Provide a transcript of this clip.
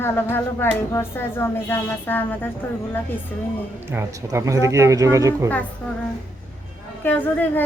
ভালো ভালো বাড়ি ঘর চাই, জমি জমা চাই, আমাদের তো ওইগুলা কিছুই নেই। আচ্ছা, তো আপনার সাথে কীভাবে যোগাযোগ করবে? কাজ করে কেউ যদি ভাই।